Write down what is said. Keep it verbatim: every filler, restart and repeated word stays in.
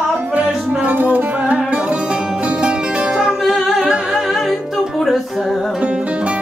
Palavras não houveram, somente o coração.